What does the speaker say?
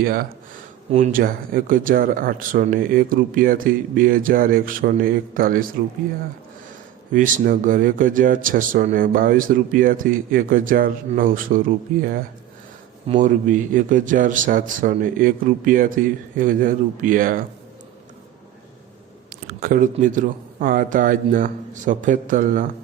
ઊંઝા 1801 રૂપિયાથી 2141 રૂપિયા. વિસનગર 1622 રૂપિયાથી 1900 રૂપિયા. મોરબી 1701 રૂપિયાથી 1000 રૂપિયા. ખેડૂત મિત્રો, આ હતા આજના સફેદ તલના.